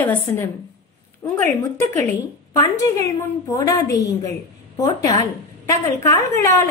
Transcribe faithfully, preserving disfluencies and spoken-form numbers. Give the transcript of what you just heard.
வசனம். உங்கள் முத்துக்களை பன்றிகள் முன் போடாதேயுங்கள், போட்டால் தங்கள் கால்களால்.